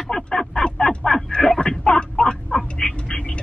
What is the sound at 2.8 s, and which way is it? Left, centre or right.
Speech, left.